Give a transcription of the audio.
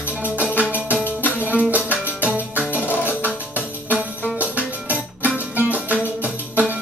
(no speech)